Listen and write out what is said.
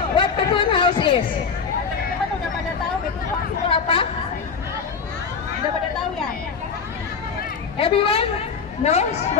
What Bethune House is? Teman-teman udah pada tahu Bethune House itu apa? Udah pada tahu ya? Everyone knows?